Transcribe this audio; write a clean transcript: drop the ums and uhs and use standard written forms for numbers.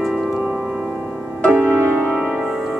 (no speech)